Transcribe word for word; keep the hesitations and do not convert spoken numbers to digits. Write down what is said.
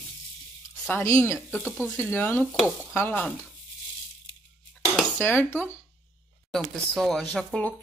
Farinha, eu tô polvilhando coco ralado, tá certo? Então, pessoal, ó, já coloquei.